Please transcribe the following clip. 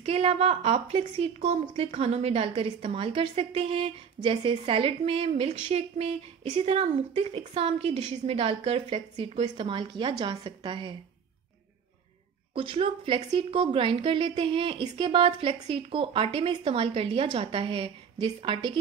इसके अलावा आप फ्लैक्ससीड को मुख्तलिफ खानों में डालकर इस्तेमाल कर सकते हैं, जैसे सैलड में, मिल्क शेक में। इसी तरह मुख्तलिफ इकसाम की डिशेज़ में डालकर फ्लैक्ससीड को इस्तेमाल किया जा सकता है। कुछ लोग फ्लैक्ससीड को ग्राइंड कर लेते हैं, इसके बाद फ्लैक्ससीड को आटे में इस्तेमाल कर लिया जाता है। जिस आटे की